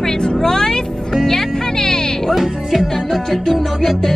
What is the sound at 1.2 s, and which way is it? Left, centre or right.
Music, centre.